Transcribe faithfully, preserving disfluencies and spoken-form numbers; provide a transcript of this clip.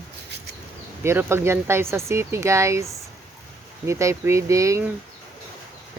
Pero pag dyan tayo sa city guys, hindi tayo pwedeng.